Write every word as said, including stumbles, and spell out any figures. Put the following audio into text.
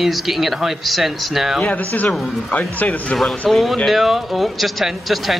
Is getting at high percents now. Yeah, this is a. I'd say this is a relatively. Oh no! Oh, just ten, just ten.